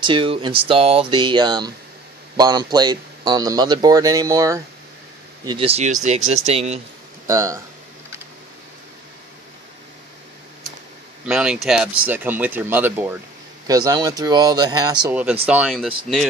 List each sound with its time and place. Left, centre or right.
0.0 s speech: right
7.2 s speech: centre
11.2 s speech: centre
15.4 s speech: centre